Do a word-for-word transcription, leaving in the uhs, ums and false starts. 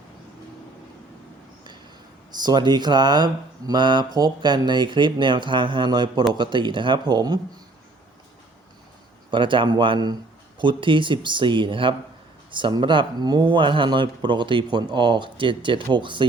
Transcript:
สวัสดีครับ มาพบกันในคลิปแนวทางฮานอยปกตินะครับผม ประจำวันพุธที่ สิบสี่ นะครับสำหรับเมื่อวานฮานอยปกติผลออก เจ็ด เจ็ด หก สี่